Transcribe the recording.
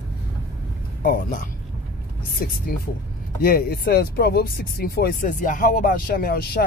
Oh, no. 16:4. Yeah, it says, Proverbs 16:4, it says, Yahweh Ba'Shem Yahushai.